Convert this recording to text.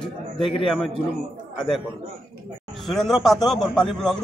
ଦେଇକରି ଆମେ ଜୁଲୁମ ଆଦାୟ କରୁ। ସୁରେନ୍ଦ୍ର ପାତ୍ର, ବରପାଲି ବ୍ଲକରୁ।